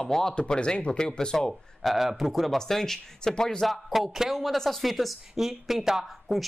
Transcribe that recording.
Moto, por exemplo, que aí o pessoal procura bastante, você pode usar qualquer uma dessas fitas e pintar com